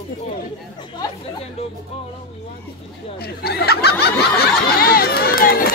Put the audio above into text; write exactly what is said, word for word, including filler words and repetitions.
All. Second of all, we want t-shirt.